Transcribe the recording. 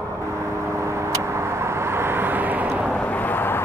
(no speech)